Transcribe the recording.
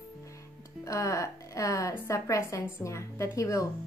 sa presence niya, that He will.